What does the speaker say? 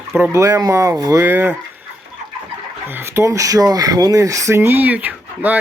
Проблема в тому, що вони синіють, да,